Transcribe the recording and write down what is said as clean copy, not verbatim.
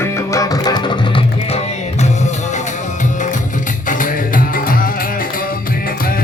वतन के लोगों।